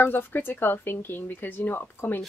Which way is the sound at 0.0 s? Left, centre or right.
Left.